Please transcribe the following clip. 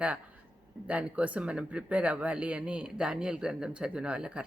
దానికోసం మనం ప్రిపేర్ అవ్వాలి అని దానియేలు గ్రంథం చదివిన వాళ్ళకి.